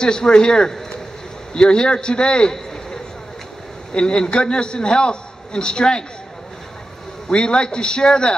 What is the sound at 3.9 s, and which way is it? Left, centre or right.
A man's voice, left.